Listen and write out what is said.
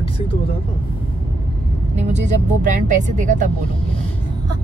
से ही तो बताता हूँ। नहीं, मुझे जब वो ब्रांड पैसे देगा तब बोलूँगी मैं।